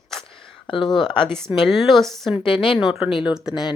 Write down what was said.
అసలు అది స్మెల్ వస్తుంటేనే నోట్లో నీళ్ళు ఊరుతున్నాయండి.